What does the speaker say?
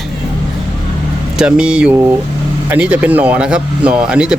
จะมีอยู่อันนี้จะเป็นหน่อนะครับ หน่ออันนี้จะ